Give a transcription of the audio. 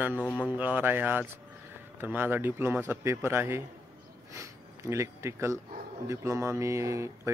मित्रांनो, मंगळवार आहे आज, तर माझा डिप्लोमाचा पेपर आहे, इलेक्ट्रिकल डिप्लोमा मी.